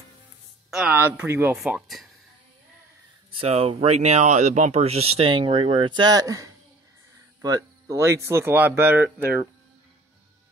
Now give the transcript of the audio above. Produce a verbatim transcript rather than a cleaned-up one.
uh, pretty well fucked. So right now the bumper's just staying right where it's at, but the lights look a lot better. They're